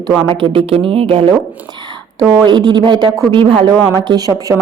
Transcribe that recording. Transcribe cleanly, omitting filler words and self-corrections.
তো আমাকে ডেকে নিয়ে গেল। তো এই দিদিভাইটা খুবই ভালো, আমাকে সবসময়।